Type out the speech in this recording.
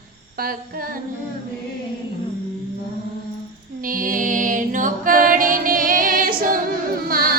పక్కన నేనొక్కడినే సుమ్మా.